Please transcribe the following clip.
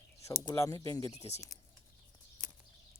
সবগুলো আমি ভেঙে দিতেছি।